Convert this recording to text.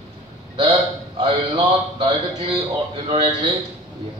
That I will not directly or indirectly.